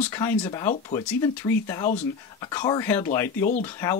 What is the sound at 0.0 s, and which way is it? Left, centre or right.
Speech, centre.